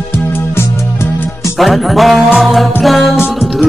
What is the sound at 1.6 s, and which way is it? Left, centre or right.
Music, centre.